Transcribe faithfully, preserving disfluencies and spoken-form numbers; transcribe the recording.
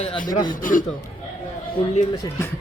അത് എടുത്തോ. പുള്ളിയുള്ള ഷെഡ്.